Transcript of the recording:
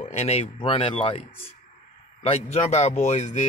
And they running lights. Like Jump Out Boys did.